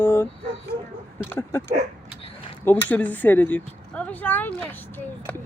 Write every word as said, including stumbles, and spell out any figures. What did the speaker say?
Babuş da bizi seyrediyor. Babuş aynı yaştayız.